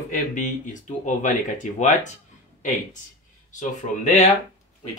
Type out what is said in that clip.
AB is 2 over negative what? 8. So from there, we